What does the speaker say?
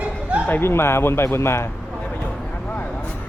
วิ่งไปวิ่งมาวนไปวนมา